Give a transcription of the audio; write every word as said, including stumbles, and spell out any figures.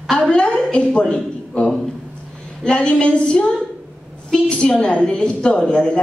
Hablar es político. La dimensión ficcional de la historia de la